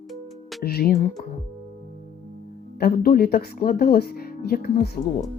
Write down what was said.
Жінко. Та в долі так складалось, як назло.